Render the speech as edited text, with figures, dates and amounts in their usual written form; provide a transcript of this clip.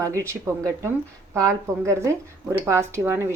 மகிழ்ச்சி பொங்கட்டும். பால் பொங்கிறது ஒரு பாசிட்டிவான.